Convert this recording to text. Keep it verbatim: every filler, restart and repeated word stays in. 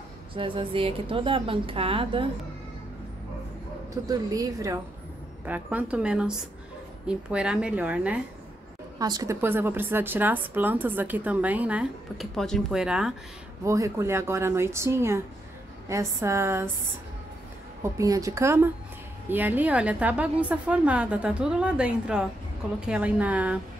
Já esvaziei aqui toda a bancada. Tudo livre, ó. Pra quanto menos empoeirar, melhor, né? Acho que depois eu vou precisar tirar as plantas daqui também, né? Porque pode empoeirar. Vou recolher agora à noitinha essas roupinhas de cama. E ali, olha, tá a bagunça formada, tá tudo lá dentro, ó. Coloquei ela aí na,